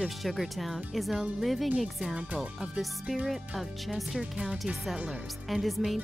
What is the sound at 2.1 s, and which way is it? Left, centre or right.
Speech, right.